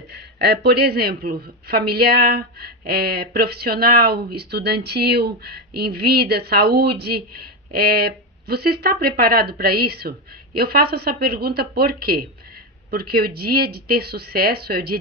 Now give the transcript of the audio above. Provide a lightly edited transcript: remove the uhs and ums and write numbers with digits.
Por exemplo, familiar, profissional, estudantil, em vida, saúde. Você está preparado para isso? Eu faço essa pergunta por quê? Porque o dia de ter sucesso é o dia